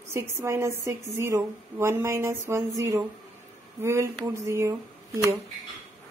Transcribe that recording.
6 minus 6 0, 1 minus 1 0. We will put 0 here.